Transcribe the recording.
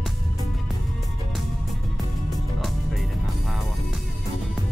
Start feeding that power.